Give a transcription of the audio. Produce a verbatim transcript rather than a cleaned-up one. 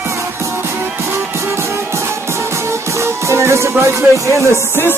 Introducing bridesmaid and the sister.